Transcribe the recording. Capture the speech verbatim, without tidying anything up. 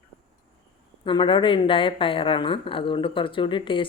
നമ്മുടെ അവിടെ ഉണ്ടായ പയറാണ്, അതുകൊണ്ട് കുറച്ചുകൂടി ടേസ്റ്റ്.